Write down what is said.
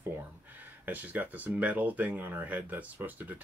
Form. And she's got this metal thing on her head that's supposed to detect.